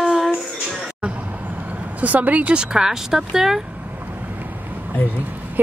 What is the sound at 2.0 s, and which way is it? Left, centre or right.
Speech, right.